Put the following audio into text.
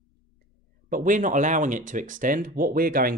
But we're not allowing it to extend. What we're going